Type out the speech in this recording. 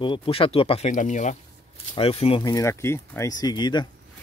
Puxa a tua pra frente da minha lá. Aí eu filmo os meninos aqui. Aí em seguida.